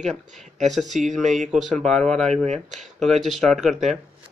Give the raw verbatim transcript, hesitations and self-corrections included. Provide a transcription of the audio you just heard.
है, S S C में ये क्वेश्चन बार बार आए हुए हैं। तो गाइस स्टार्ट करते हैं।